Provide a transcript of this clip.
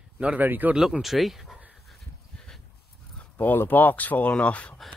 Not a very good looking tree. All the bark's falling off.